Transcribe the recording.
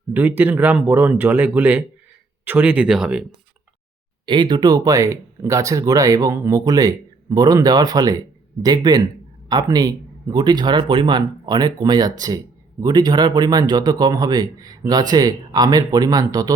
2-3 গ্রাম boron জলে গুলে ছড়িয়ে দিতে হবে। এই দুটো উপায়ে গাছের গোড়ায় এবং মুকুলে বোরন দেওয়ার ফলে দেখবেন আপনি গুটি ঝরার পরিমাণ অনেক কমে যাচ্ছে। গুটি ঝরার পরিমাণ যত কম হবে, গাছে আমের পরিমাণ তত।